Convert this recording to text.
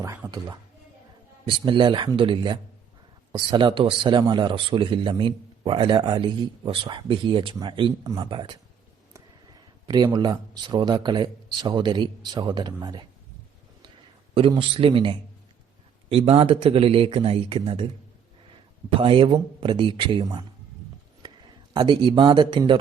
വറഹ്മത്തുള്ളാഹി. ബിസ്മില്ലാ, അൽഹംദുലില്ലാ, വസ്സലാത്തു വസ്സലാമു അലാ റസൂലിഹിൽ അമീൻ വഅലാ ആലിഹി വസ്വഹ്ബിഹി അജ്മഈൻ, അമ്മാ ബഅദ്. പ്രിയമുള്ള ശ്രോതാക്കളെ, സഹോദരി സഹോദരന്മാരെ, ഒരു മുസ്ലിമിനെ ഇബാദത്തുകളിലേക്ക് നയിക്കുന്നത് ഭയവും പ്രതീക്ഷയുമാണ്. അത് ഇബാദത്തിന്റെ